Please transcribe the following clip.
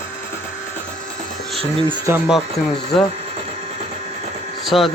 Şimdi üstten baktığınızda sadece